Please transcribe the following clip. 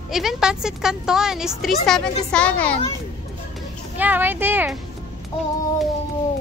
Even Pancit Canton is 377. Yeah, right there. Oh.